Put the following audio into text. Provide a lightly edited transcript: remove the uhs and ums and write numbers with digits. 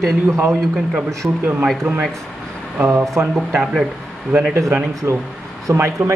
Tell you how you can troubleshoot your Micromax Funbook tablet when it is running slow. So Micromax